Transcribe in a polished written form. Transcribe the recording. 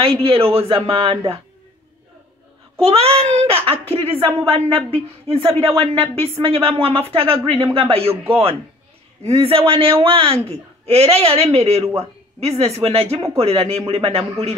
Mind ye erowooza manda, kubanga akkiririza mu bannabbi. Nsabira wa nabbi, simanye bamuwa amafuta ga green, nemugamba, "You gone." Nze wano ewange era yalemererwa bizinesi bwe nagimukolera nemulema, namugulira.